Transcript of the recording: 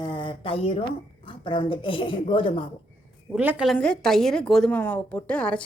தயிரும் அப்புறம் வந்துட்டு கோதுமாவும். உருளைக்கிழங்கு, தயிர், கோதுமை மாவு போட்டு அரைச்சி.